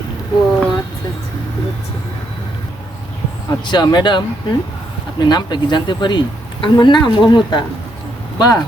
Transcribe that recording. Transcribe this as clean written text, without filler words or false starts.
ও আচ্ছা আচ্ছা, বুঝছি। আচ্ছা ম্যাডাম, হুম? আপনার নামটা কি জানতে পারি? আমার নাম মমতা। বাহ।